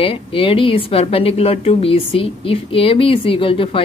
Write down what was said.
AD is perpendicular to BC. If AB is equal to 5.